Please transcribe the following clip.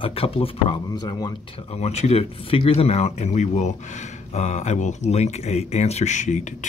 A couple of problems, and I want you to figure them out, and I will link a answer sheet.